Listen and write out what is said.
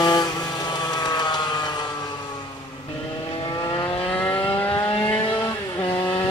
(no speech)